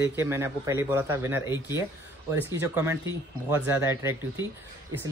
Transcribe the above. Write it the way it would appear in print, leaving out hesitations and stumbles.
देखिए मैंने आपको पहले ही बोला था विनर एक ही है, और इसकी जो कमेंट थी बहुत ज़्यादा अट्रैक्टिव थी, इसलिए।